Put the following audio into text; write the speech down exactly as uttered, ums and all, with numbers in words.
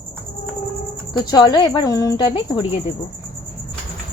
তো চলো এবার উনুনটা আমি ধরিয়ে দেবো।